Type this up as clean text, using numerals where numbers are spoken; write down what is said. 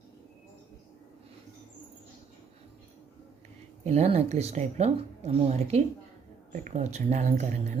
ఇలా నక్లీస్ టైప్లో అమ్మవారికి పెట్టుకోవచ్చండి అలంకారంగాను.